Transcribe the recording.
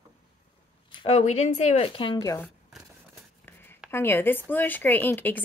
Oh, we didn't say about Kangyo. Kangyo, this bluish-gray ink